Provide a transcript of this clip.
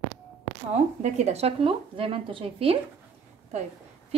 اهو ده كده شكله زي ما أنتم شايفين. طيب. في.